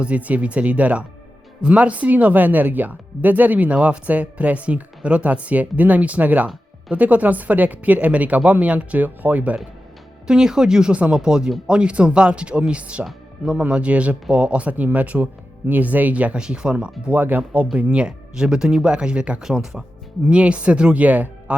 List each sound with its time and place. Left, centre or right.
0.0 s speech: right
10.2 s speech: centre
17.1 s speech: right
19.4 s speech: centre
20.2 s speech: right